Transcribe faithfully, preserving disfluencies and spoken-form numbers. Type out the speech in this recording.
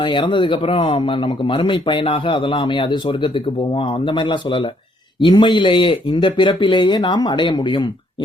இறந்ததுக்கு அப்புறம் ம- நமக்கு மறுமை பயனாக அதெல்லாம் அமையாது, சொர்க்கத்துக்கு போவோம் அந்த மாதிரிலாம் சொல்லல. இம்மையிலேயே, இந்த பிறப்பிலேயே நாம் அடைய முடியும்.